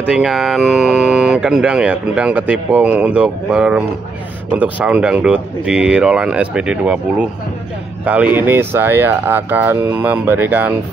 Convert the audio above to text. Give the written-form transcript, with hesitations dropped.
Settingan kendang ya, kendang ketipung untuk sound dangdut di Roland SPD 20. Kali ini saya akan memberikan